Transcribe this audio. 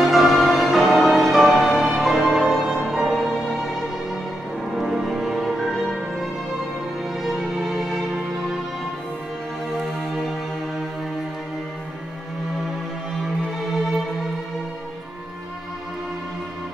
(no speech)